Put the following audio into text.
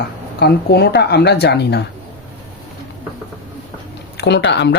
কারণ কোনোটা আমরা জানি না, কোনোটা আমরা।